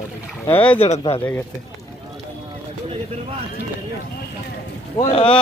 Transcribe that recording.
এই যেটা দাঁড়িয়ে গেছে।